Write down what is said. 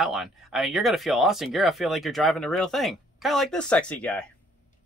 One. I mean, you're going to feel awesome. You're going to feel like you're driving the real thing. Kind of like this sexy guy.